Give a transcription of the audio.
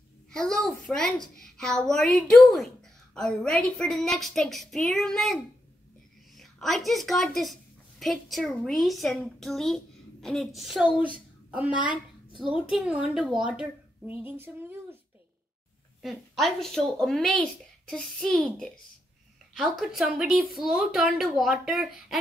Hello friends, how are you doing? Are you ready for the next experiment? I just got this picture recently and it shows a man floating on the water reading some newspaper. I was so amazed to see this. How could somebody float on the water and